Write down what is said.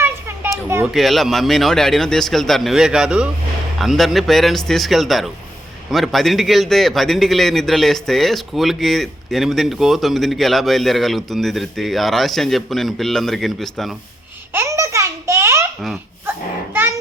Okay, ఎలా మమ్మీనో డాడీనో తీసుకెళ్తారు, నువ్వే కాదు అందరినీ పేరెంట్స్ తీసుకెళ్తారు. మరి 10ంటికి వెళ్తే, 10ంటికి నిద్ర లేస్తే స్కూల్కి 8ంటికో 9ంటికి ఎలా బయలుదేరగలుగుతుంది ధృతి? ఆ రహస్యం చెప్పు, నేను పిల్లలందరికీ వినిపిస్తాను. ఎందుకంటే.